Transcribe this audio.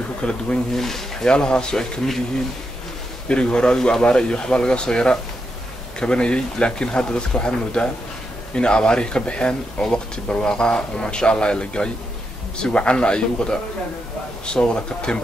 Ku kala duwan yihiin waxyaalahaas oo ay ka mid yihiin berigii hore adigu abaare iyo waxbaa laga soo yara kabanayay, laakiin hadda dadka waxaad moodaa inay abaarihii ka baxeen oo waqti barwaaqaa oo maasha Allah la galay, si wacanna ay u wada soo wada kabteen.